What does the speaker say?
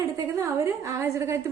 എടുത്തേക്കുന്ന അവര് ആകാശക്കാറ്റ്.